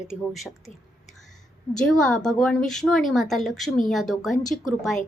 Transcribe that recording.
होऊ शकते. जेव्हा भगवान विष्णू आणि माता लक्ष्मी या दोघांची कृपा.